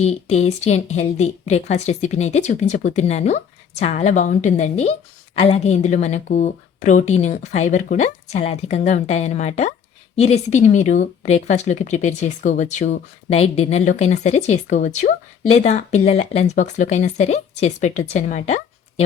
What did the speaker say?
Tasty and healthy breakfast రెసిపీని అయితే చూపించబోతున్నాను. చాలా బాగుంటుందండి. అలాగే ఇందులో మనకు ప్రోటీన్, ఫైబర్ కూడా చాలా అధికంగా ఉంటాయన్నమాట. ఈ రెసిపీని మీరు బ్రేక్ఫాస్ట్లోకి ప్రిపేర్ చేసుకోవచ్చు, నైట్ డిన్నర్లోకైనా సరే చేసుకోవచ్చు, లేదా పిల్లల లంచ్ బాక్స్లోకైనా సరే చేసి పెట్టవచ్చు అనమాట.